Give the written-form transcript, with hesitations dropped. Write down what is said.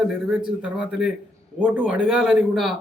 నెరవేర్చిన తర్వాతనే ఓటు అడగాలని కూడా.